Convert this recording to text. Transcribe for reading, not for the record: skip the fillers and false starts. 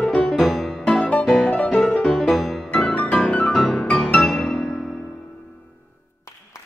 (no speech)